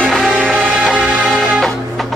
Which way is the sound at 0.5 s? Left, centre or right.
Centre.